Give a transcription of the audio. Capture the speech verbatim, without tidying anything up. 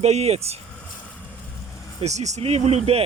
Дається зі слів людей.